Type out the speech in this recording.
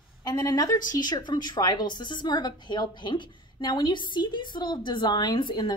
And then another t-shirt from Tribelz. This is more of a pale pink. Now, when you see these little designs in